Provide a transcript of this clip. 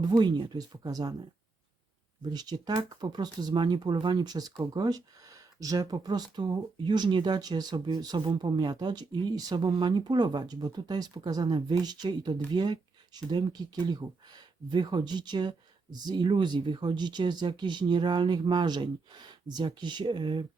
Podwójnie tu jest pokazane. Byliście tak po prostu zmanipulowani przez kogoś, że po prostu już nie dacie sobie sobą pomiatać i sobą manipulować, bo tutaj jest pokazane wyjście i to dwie siódemki kielichów. Wychodzicie z iluzji, wychodzicie z jakichś nierealnych marzeń, z jakichś.